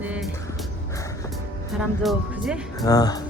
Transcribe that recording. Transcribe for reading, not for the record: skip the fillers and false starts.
네. 바람도 그지? 아.